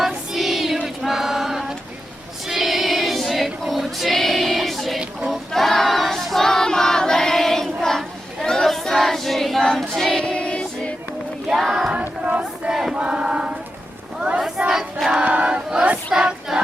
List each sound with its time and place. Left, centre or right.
0.3 s a sound: centre
1.0 s chant: centre
2.5 s choir: centre
10.2 s music: left
11.5 s choir: centre
11.9 s battle cry: right
12.7 s a sound: centre
13.0 s chant: centre
14.6 s choir: right